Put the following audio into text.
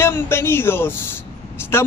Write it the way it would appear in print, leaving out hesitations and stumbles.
Bienvenidos. Estamos